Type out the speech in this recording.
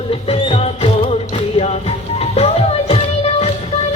तेरा कौन किया? तू जाने ना उसका।